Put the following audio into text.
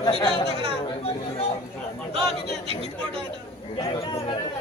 कितें?